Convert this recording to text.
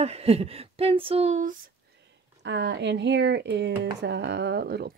Pencils. And here is a little